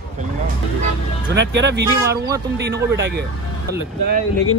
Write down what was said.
जुनैद कह रहा है व्हीली मारूंगा तुम तीनों को बिठा के लगता है, लेकिन।